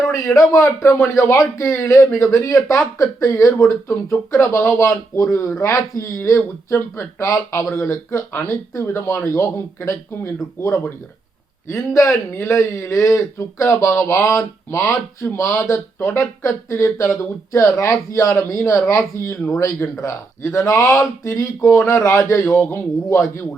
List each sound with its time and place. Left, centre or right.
0.1 s a man's voice: left
5.5 s speech: left
12.4 s speech: left
17.6 s speech: left